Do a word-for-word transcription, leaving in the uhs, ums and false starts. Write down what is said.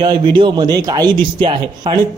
या व्हिडिओमध्ये एक आई दिसते आहे आणि.